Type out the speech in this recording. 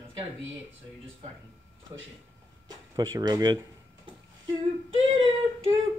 It's got a V8, so you just fucking push it. Push it real good. Doop, doo, doo, doop.